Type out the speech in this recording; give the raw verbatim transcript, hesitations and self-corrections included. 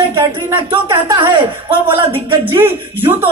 कैटरीना क्यों कहता है? वो बोला दिग्गज जी यूं तो।